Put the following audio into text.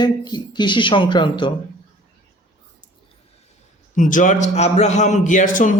কৃষি সংক্রান্ত। George Abraham Grierson.